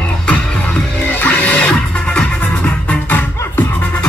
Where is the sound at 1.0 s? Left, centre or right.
Left.